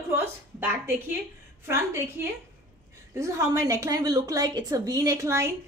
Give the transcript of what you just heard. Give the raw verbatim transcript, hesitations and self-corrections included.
Across back देखिए, front देखिए। This is how my neckline will look like. It's a V neckline.